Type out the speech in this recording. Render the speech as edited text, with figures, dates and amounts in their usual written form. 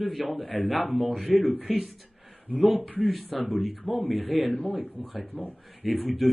De viande. Elle a mangé le Christ, non plus symboliquement, mais réellement et concrètement. Et vous